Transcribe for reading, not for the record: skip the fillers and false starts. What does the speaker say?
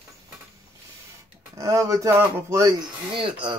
Every time I play